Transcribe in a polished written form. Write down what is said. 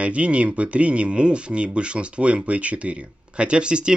AVI, ни MP3, ни MOV, ни большинство MP4. Хотя в системе